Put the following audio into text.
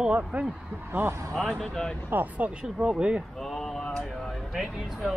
All that thing? Oh. Aye, did I? Oh fuck, you should have brought with you. Oh, aye, aye. I meant as well.